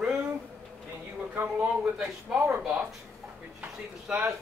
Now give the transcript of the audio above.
Room, then you will come along with a smaller box, which you see the size.